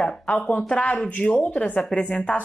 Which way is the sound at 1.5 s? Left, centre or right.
Left.